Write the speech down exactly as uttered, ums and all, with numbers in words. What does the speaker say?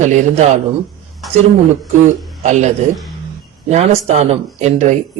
இருந்தாலும் திருமுழுக்கு அல்லது ஞானஸ்நானம் என்ற.